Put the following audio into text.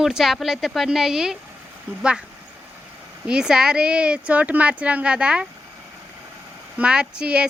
3 చేపలు అయితే పడినాయి. బా ఈసారి చోటు మార్చినాం కదా, మార్చి.